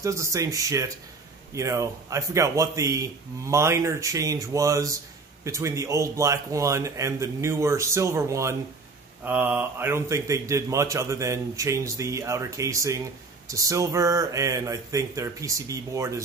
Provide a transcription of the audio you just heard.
Does the same shit. You know, I forgot what the minor change was between the old black one and the newer silver one. I don't think they did much other than change the outer casing to silver, and I think their PCB board is